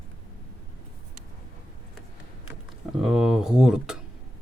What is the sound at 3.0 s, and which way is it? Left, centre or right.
Speech, centre.